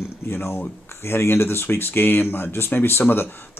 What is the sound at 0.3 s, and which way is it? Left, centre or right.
Speech, left.